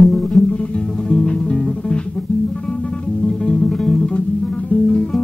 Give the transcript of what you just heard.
(no speech)